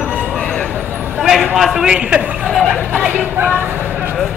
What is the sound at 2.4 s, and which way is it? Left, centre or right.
Speech, centre.